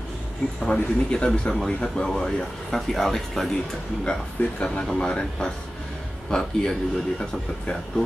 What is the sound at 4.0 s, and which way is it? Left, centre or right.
Speech, centre.